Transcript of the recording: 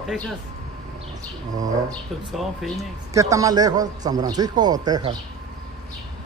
Texas. Oh. Tucson, Phoenix. ¿Qué está más lejos, San Francisco o Texas?